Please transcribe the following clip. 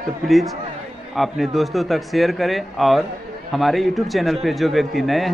तो प्लीज़ अपने दोस्तों तक शेयर करें और हमारे YouTube channel पे जो व्यक्ति नए।